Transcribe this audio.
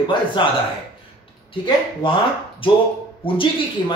ज्यादा है, ठीक है। वहां जो पूंजी की कीमत।